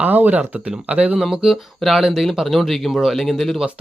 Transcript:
ആ ഒരു അർത്ഥത്തിലും, അതായത് നമുക്ക് ഒരാൾ എന്തെങ്കിലും പറഞ്ഞുകൊണ്ടിരിക്കുമ്പോഴോ അല്ലെങ്കിൽ എന്തെങ്കിലും ഒരു വസ്തു